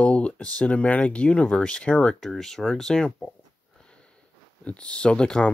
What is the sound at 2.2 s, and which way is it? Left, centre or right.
Speech, centre.